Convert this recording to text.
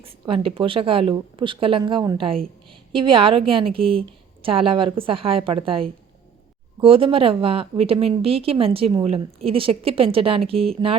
వంటి పోషకాలు పుష్కలంగా ఉంటాయి. ఇవి ఆరోగ్యానికి చాలా వరకు సహాయపడతాయి. గోధుమ రవ్వ విటమిన్ బికి మంచి మూలం. ఇది శక్తి పెంచడానికి, నాడీ.